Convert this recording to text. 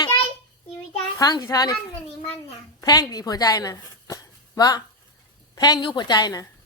อยู่ใจ พังสิท่านี่ มันอันนี้มันหยัง แพงดีหัวใจนะบ่แพงอยู่หัวใจนะ